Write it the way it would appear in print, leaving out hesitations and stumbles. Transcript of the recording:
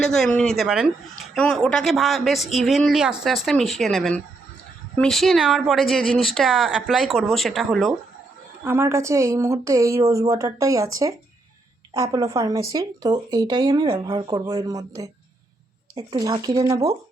তো এমনি নিতে পারেন, এবং ওটাকে বেশ ইভেনলি আস্তে আস্তে মিশিয়ে নেবেন। মিশিয়ে নেওয়ার পরে যে জিনিসটা অ্যাপ্লাই করব সেটা হলো, আমার কাছে এই মুহূর্তে এই রোজ ওয়াটারটাই আছে অ্যাপোলো ফার্মেসির, তো এইটাই আমি ব্যবহার করব। এর মধ্যে একটু ঝাঁকিয়ে নেব।